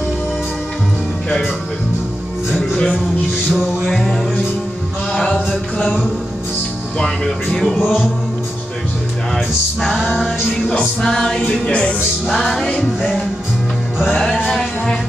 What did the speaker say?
Came up with it. The clothes you're wearing are the clothes Wine with every you wore. Steve said it died. Smile, you were smiling, you were smiling then, but I can't.